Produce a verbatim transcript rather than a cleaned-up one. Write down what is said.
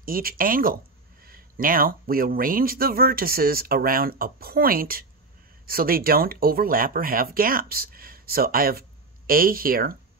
each angle. Now we arrange the vertices around a point so they don't overlap or have gaps. So I have A here.